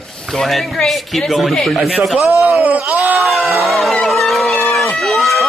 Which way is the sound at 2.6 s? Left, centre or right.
Right.